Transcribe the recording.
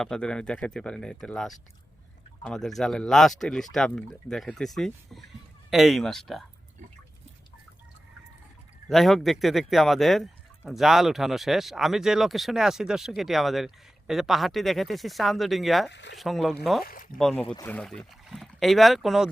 আপনাদের আমি দেখাইতে পারি না, এটা লাস্ট, আমাদের জালের লাস্ট ইলিশটা আমি দেখাইতেছি, এই মাছটা। যাই হোক, দেখতে দেখতে আমাদের জাল উঠানো শেষ। আমি যে লোকেশনে আছি দর্শক, এটি আমাদের এই যে পাহাড়টি দেখাইতেছি, চান্দডিঙ্গা সংলগ্ন ব্রহ্মপুত্র নদী। এইবার কোনো